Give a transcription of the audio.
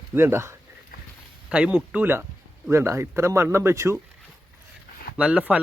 ഇത് കണ്ട, കൈ മുട്ടൂല. ഇത് കണ്ട, ഇത്ര വണ്ണം വെച്ചു, നല്ല ഫലം.